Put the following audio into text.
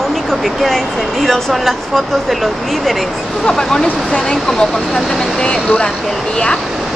Lo único que queda encendido son las fotos de los líderes. Estos apagones suceden como constantemente durante el día.